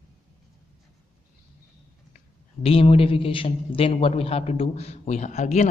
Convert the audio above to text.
Dehumidification. Then what we have to do, we again